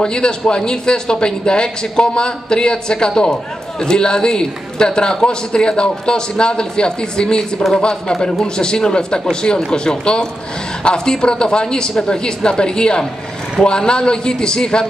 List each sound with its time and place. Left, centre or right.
0.0 s a man's voice: centre